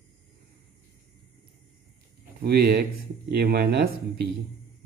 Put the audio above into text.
Two x a minus b.